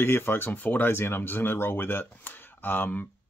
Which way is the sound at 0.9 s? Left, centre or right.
Left.